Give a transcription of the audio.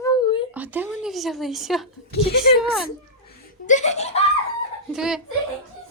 А де вони взялися? Кіксян. Де?